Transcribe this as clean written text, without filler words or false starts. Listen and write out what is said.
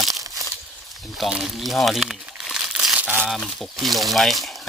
เป็นกล่องยี่ห้อที่ ตามปกที่ลงไว้